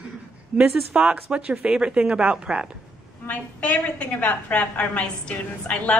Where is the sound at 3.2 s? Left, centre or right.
Left.